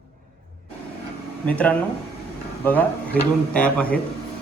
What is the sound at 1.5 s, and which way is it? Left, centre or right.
A man's voice, centre.